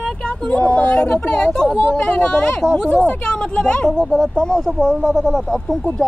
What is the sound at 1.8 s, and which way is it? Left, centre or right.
Speech, left.